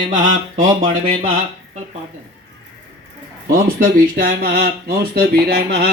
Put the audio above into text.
नमः। ओम मणमे नमः। ओम स्तभीष्टाय नमः। ओम स्तवीराय नमः।